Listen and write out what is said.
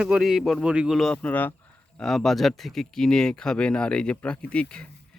করি বরবটিগুলো আপনারা বাজার থেকে কিনে খাবেন। আর এই যে প্রাকৃতিক